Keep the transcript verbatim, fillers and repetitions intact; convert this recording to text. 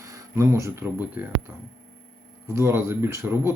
Не можуть робити там в два рази більше роботи.